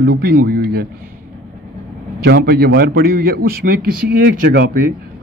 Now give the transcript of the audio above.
Looping हुई हुई है, जहाँ पर ये वायर पड़ी हुई है उसमें किसी एक जगह पे।